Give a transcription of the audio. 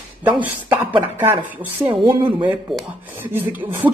Dá uns tapas na cara, filho. Você é homem ou não é, porra? Isso aqui,